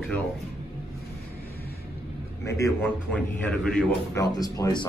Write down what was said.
Hotel. Maybe at one point he had a video up about this place.